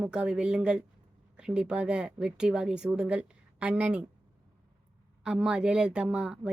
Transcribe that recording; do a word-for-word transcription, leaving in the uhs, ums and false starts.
திமுகவை வெல்லுங்கள். கண்டிப்பாக வெற்றி வாகை சூடுங்கள். அண்ணனின் அம்மா ஜெயலலிதா அம்மா.